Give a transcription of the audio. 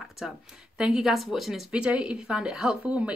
Thank you guys for watching this video. If you found it helpful, make